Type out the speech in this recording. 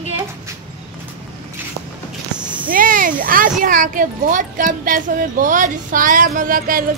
Friends, आप यहाँ के बहुत कम पैसों में बहुत सारा मज़ा कर।